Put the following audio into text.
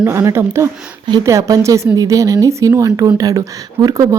అనటంతో అయితే ఆ పని చేసింది ఇదేనని సీను అంటూ ఉంటాడు. ఊరుకో.